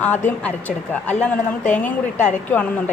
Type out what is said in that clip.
ആദ്യം അരച്ചെടുക്കുക. അല്ലാന്നുണ്ടെങ്കിൽ നമ്മൾ തേങ്ങയും കൂടി ഇട്ട് അരയ്ക്കുകയാണെന്നുണ്ടെങ്കിൽ.